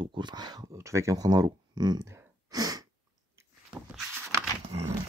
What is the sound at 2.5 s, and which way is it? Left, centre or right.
Sneeze, right.